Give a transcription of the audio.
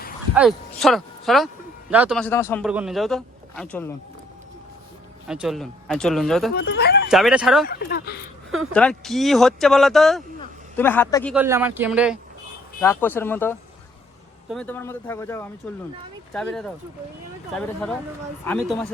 এই সরো সরো, যাও, তোমার সাথে আমার সম্পর্ক নেই, যাও তো। আমি চললুম, আমি চললুম, আমি চললুম, যাও তো। চাবিটা ছাড়ো। তোমার কি হচ্ছে বলো তো? তুমি হাতটা কি করলে আমার কেমড়ে রাক্ষসের মতো? তুমি তোমার মতো থাকো, যাও, আমি চললুম। চাবিটা দাও, চাবিটা ছাড়ো। আমি তোমার সাথে।